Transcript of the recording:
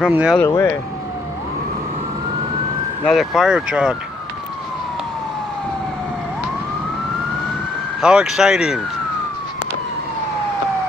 From the other way. Another fire truck. How exciting.